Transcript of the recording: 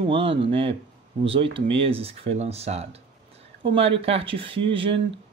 Um ano, né? Uns 8 meses que foi lançado. O Mario Kart Fusion.